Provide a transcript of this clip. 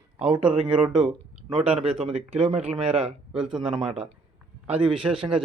Outer ring road 189 కిలోమీటర్ల మేర వెళ్తుందన్నమాట. అది విశేషంగా.